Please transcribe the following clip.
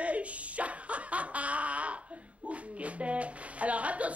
Alors attention.